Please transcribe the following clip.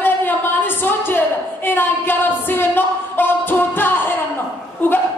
Iyo maalin soo jeeda inaan garab siino oon tuutaha xiranno.